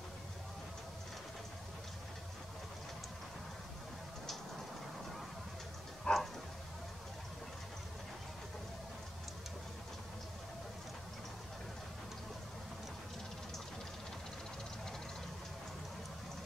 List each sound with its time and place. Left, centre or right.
6.1 s dog: centre